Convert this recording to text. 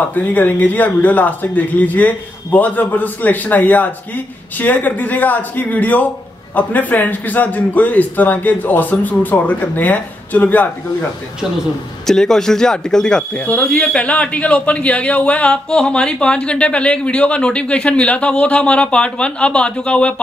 बातें नहीं करेंगे जी, आप वीडियो लास्ट तक देख लीजिए। बहुत जबरदस्त कलेक्शन आई है आज की। शेयर कर दीजिएगा आज की वीडियो अपने फ्रेंड्स के साथ जिनको इस तरह के awesome suits order करने हैं। चलो भी आर्टिकल दिखाते हैं। चलो सर, चलिए कौशल जी आर्टिकल दिखाते हैं। सौरभ जी ये पहला आर्टिकल ओपन किया गया हुआ है। आपको हमारी 5 घंटे पहले एक वीडियो का नोटिफिकेशन मिला था, वो था हमारा पार्ट 1, अब आ चुका हुआ है।